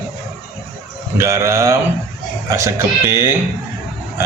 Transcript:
Garam, asam keping.